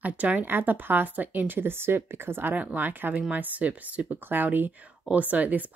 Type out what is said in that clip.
I don't add the pasta into the soup because I don't like having my soup super cloudy. Also, this